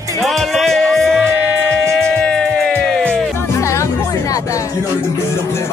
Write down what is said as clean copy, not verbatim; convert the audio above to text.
I'm pointing at that.